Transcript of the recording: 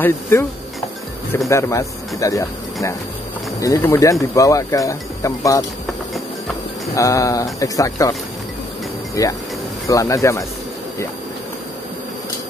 Itu sebentar Mas, kita lihat. Nah, ini kemudian dibawa ke tempat ekstraktor. Ya, pelan aja Mas. Ya.